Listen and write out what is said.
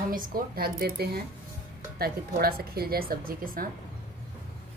हम इसको ढक देते हैं ताकि थोड़ा सा खिल जाए सब्जी के साथ।